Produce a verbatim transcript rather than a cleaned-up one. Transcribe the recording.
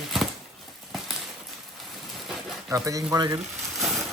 આ પેકિંગ કોણે કર્યું?